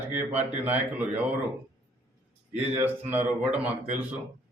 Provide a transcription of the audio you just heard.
రాజకీయ పార్టీ నాయకులు ఎవరు ఏం చేస్తున్నారో కూడా మాకు తెలుసు.